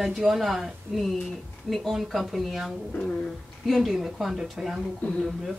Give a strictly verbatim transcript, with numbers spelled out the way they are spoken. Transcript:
Najiona ni ni own company yangu. Mm. Hiyo ndio imekuwa ndoto yangu kwa muda mrefu.